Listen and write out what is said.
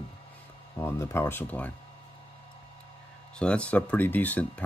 on the power supply. So that's a pretty decent